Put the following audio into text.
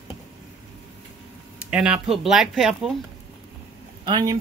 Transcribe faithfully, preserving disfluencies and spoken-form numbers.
And I put black pepper, onion.